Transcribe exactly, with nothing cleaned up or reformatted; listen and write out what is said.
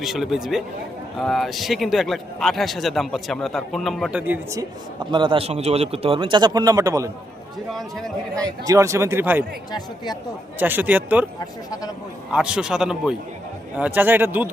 হলে বেচবে। আহ, সে কিন্তু এক লাখ আঠাশ হাজার দাম পাচ্ছে। আমরা তার ফোন নাম্বারটা দিয়ে দিচ্ছি, আপনারা তার সঙ্গে যোগাযোগ করতে পারবেন। চাচা, ফোন নাম্বারটা বলেন। Zero one seven three five. Zero one seven three five. চারশো তিয়াত্তর। চারশো তিয়াত্তর। আটশো সাতানব্বই। আটশো সাতানব্বই। চাচা, এটা দুধ।